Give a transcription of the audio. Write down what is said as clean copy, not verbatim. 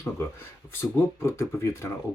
Всього протиповітряна.